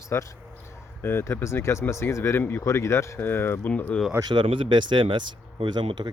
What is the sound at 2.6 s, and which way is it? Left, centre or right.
Speech, left.